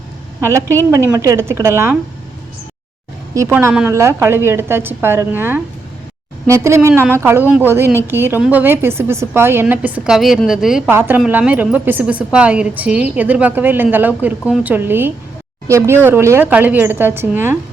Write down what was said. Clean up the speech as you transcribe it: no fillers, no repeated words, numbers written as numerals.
நல்லா க்ளீன் பண்ணி மட்டும் எடுத்துக்கிடலாம். இப்போ நம்ம நல்லா கழுவி எடுத்தாச்சு பாருங்கள். நெத்திலி மீன் நம்ம கழுவும் போது இன்றைக்கி ரொம்பவே பிசு பிசுப்பாக எண்ணெய் பிசுக்காகவே இருந்தது. பாத்திரம் எல்லாமே ரொம்ப பிசு பிசுப்பாக ஆகிருச்சு. எதிர்பார்க்கவே இல்லை இந்த அளவுக்கு இருக்கும்னு சொல்லி. எப்படியோ ஒரு வழியாக கழுவி எடுத்தாச்சுங்க.